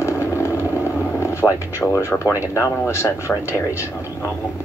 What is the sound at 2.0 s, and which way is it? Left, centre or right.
Speech, left.